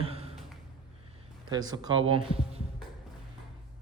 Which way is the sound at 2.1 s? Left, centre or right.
Centre.